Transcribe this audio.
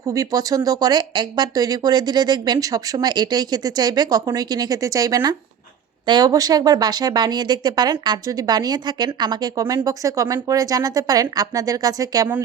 খুবই পছন্দ করে। একবার তৈরি করে দিলে দেখবেন সবসময় এটাই খেতে চাইবে, কখনোই কিনে খেতে চাইবে না। তাই অবশ্যই একবার বাসায় বানিয়ে দেখতে পারেন। আর যদি বানিয়ে থাকেন আমাকে কমেন্ট বক্সে কমেন্ট করে জানাতে পারেন আপনাদের কাছে কেমন।